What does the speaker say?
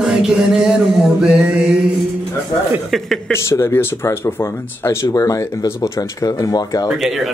Like an animal, babe. Should I be a surprise performance? I should wear my invisible trench coat and walk out. Forget your